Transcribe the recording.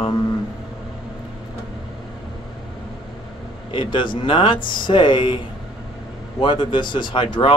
It does not say whether this is hydraulic.